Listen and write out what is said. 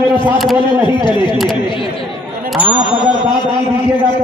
मेरे साथ बोले नहीं चलेगी। आप अगर दाद नहीं दीजिएगा तो।